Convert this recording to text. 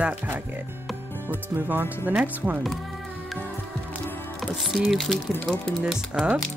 That packet. Let's move on to the next one. Let's see if we can open this up.